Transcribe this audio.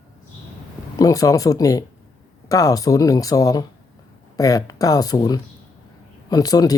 เมืองสองสุดนี่ 9012 890 มันส้นที่